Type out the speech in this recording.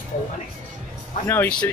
No, he said.